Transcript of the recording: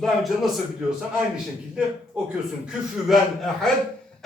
Daha önce nasıl biliyorsan aynı şekilde okuyorsun. Küfüven ehad.